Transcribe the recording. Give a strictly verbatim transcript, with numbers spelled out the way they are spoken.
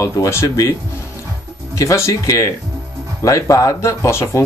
U S B, che fa sì che l'iPad possa funzionare.